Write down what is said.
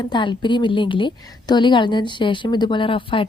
താല്പര്യമില്ലെങ്കിൽ തൊലി കളഞ്ഞതിന് ശേഷം ഇതുപോലെ റഫായിട്ട്